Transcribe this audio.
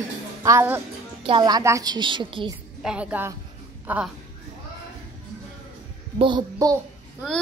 Que a lagartixa quis pegar a borboleta.